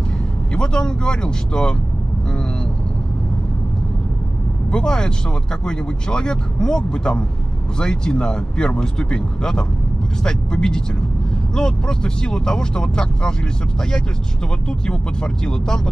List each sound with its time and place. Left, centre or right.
0.6 s speech: centre
4.6 s speech: centre
14.9 s speech: centre